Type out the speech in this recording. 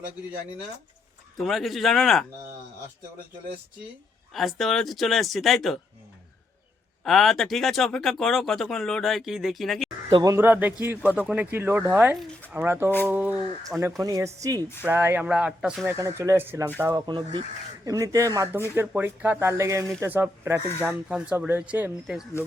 আমরা কিছু জানি না। তোমরা কিছু জানো না? না, আসতে করে চলে এসেছি। আসতে বলেছে, চলে এসছি, তাই তো? তা ঠিক আছে, অপেক্ষা করো কতক্ষণ লোড হয় কি দেখি নাকি। তো বন্ধুরা দেখি কতক্ষণে কি লোড হয়। আমরা তো অনেকক্ষণই এসছি, প্রায় আমরা 8টার সময় এখানে চলে এসেছিলাম, তাও এখন অবধি এমনিতে মাধ্যমিকের পরীক্ষা, তার লেগে এমনিতে সব ট্রাফিক জ্যাম ফ্যাম সব রয়েছে, এমনিতে লোক।